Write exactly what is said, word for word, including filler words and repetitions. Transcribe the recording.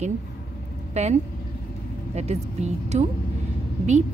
Pen, that is B two, B.